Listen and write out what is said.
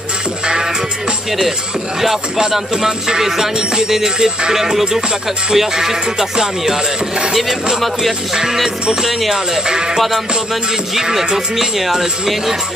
Kiedy ja wpadam, to mam ciebie za nic. Jedyny typ, któremu lodówka kojarzy się z kutasami, ale nie wiem, kto ma tu jakieś inne zboczenie, ale wpadam, to będzie dziwne, to zmienię, ale zmienić.